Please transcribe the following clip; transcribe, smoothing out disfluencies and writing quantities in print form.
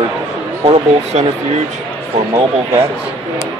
Portable centrifuge for mobile vets.